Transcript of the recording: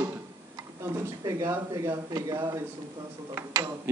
Não, tem que pegar, pegar, pegar e soltar, soltar, soltar.